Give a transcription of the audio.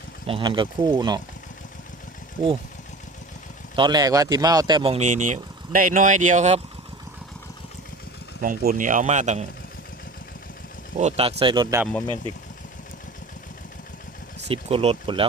หม่องหั้นก็คูเนาะ อู้ ตอนแรกว่าสิมาเอาแต่หม่องนี้นี่ ได้น้อยเดียวครับ หม่องปู้นนี่เอามาตั้ง โอ้ ตักใส่รถดำบ่แม่นสิ 10 กว่ารถพู้นแหล้